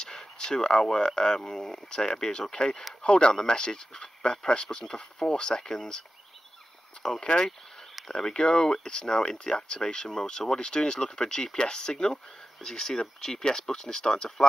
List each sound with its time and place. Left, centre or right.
0.0 s speech: left
5.6 s speech: centre
7.0 s speech: left